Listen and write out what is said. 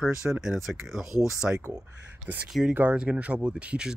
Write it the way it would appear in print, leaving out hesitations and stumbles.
person, and it's like a whole cycle. The security guards get in trouble, the teachers.